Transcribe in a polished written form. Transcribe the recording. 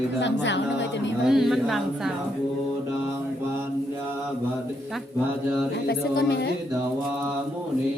บังเสาเลยตัวนี้ มันบังเสา Buddhaṃ paññāpadīpajalito jitavā